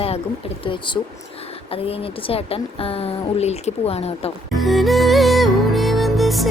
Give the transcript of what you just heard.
ബാഗും എടുത്തു വെച്ചു. അത് കഴിഞ്ഞിട്ട് ചേട്ടൻ ഉള്ളിലേക്ക് പോവാണ് കേട്ടോ. கனவே உன்னை வந்து.